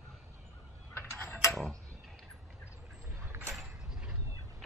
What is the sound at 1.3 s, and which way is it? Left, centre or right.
Mechanisms, left.